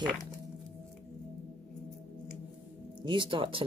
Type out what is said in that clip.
You start to